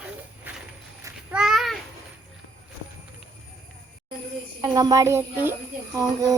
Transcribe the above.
അങ്കമ്പാടി എത്തി. നമുക്ക്.